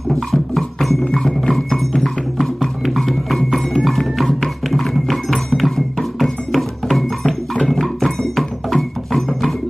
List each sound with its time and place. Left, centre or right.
0.1 s music: centre
1.0 s music: centre